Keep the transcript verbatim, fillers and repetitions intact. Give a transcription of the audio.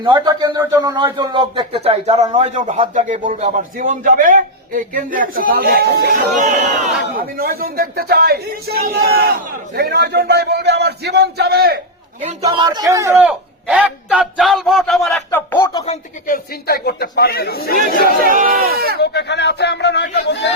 নয়টা কেন্দ্রের জন্য নয় জন লোক দেখতে চাই, যারা নয় জন হাত জাগিয়ে বলবে আমার জীবন যাবে এই কেন্দ্রে একটা জাল ভোট। আমি নয় জন দেখতে চাই, এই নয় জন ভাই বলবে আমার জীবন যাবে, কিন্তু আমার কেন্দ্র একটা জাল ভোট, আমার একটা ভোট ওখান থেকে কেউ ছিনতাই করতে পারবে না। লোক এখানে আছে, আমরা নয়টা।